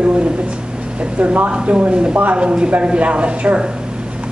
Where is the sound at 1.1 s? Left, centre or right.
Right.